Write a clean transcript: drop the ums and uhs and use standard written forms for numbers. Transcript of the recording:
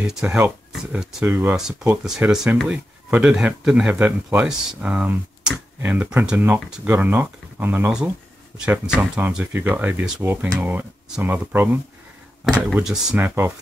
To help to support this head assembly. If I didn't have that in place, and the printer got a knock on the nozzle, which happens sometimes if you've got ABS warping or some other problem, it would just snap off.